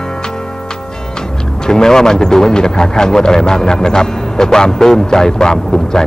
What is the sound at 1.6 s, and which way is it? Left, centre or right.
A man's voice, centre.